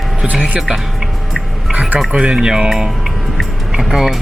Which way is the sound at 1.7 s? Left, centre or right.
Right.